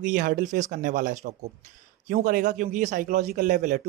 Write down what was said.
ये hurdle face करने वाला है स्टॉक को। क्यों करेगा? क्योंकि ये साइकोलॉजिकल लेवल है।